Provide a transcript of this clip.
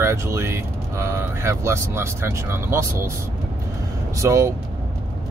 Gradually have less and less tension on the muscles. So